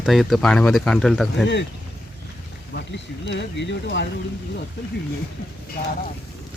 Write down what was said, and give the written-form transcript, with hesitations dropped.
आता इथं पाण्यामध्ये कांटल टाकतायत. बाटली शिरलं गेली वाटत वाऱ्यात उडून तुझं अस्सल शिरलं.